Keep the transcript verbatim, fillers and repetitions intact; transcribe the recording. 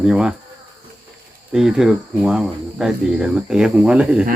นี่วะ ตีถือหัวว่ะใกล้ตีกันมาเตะหัวเลย